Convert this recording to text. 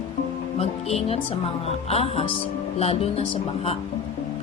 Mag-ingat sa mga ahas, lalo na sa baha.